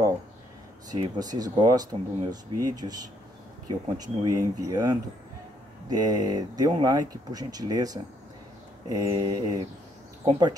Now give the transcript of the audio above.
Se vocês gostam dos meus vídeos, que eu continue enviando, dê um like, por gentileza. Compartilhe.